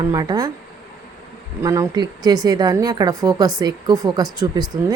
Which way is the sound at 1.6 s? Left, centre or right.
Centre.